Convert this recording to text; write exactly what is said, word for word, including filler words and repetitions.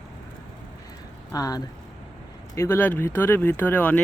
আর এগুলার ভিতরে ভিতরে অনেক।